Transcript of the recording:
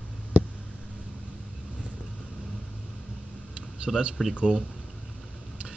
So that's pretty cool.